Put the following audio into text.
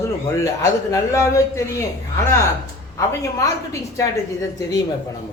வரல. அதுக்கு நல்லாவே தெரியும். ஆனால் அவங்க மார்க்கெட்டிங் ஸ்ட்ராட்டஜி தான் தெரியுமே இப்போ நமக்கு.